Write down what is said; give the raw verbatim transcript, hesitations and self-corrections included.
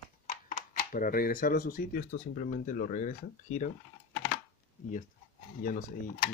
Para regresarlo a su sitio, esto simplemente lo regresan, giran y ya está. Y ya no se, y,